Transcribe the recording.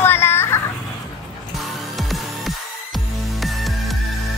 वाला।